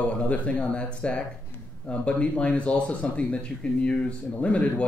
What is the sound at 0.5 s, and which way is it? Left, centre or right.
Speech, centre.